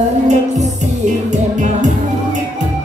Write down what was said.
Lúc ngày mai.